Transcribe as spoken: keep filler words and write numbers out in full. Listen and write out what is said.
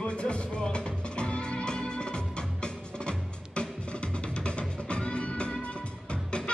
Just for.